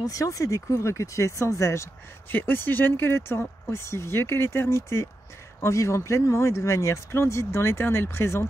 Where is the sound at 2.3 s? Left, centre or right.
Left.